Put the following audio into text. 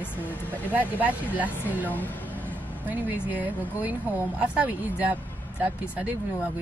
So the battery is lasting long. But anyways, yeah, we're going home after we eat that pizza. I don't even know where we're going.